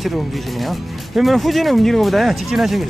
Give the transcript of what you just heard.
로 움직이시네요. 그러면 후진을 움직이는 것보다요, 직진하시는 게.